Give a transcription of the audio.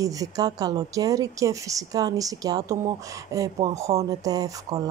Ειδικά καλοκαίρι και φυσικά αν είσαι και άτομο που αγχώνεται εύκολα.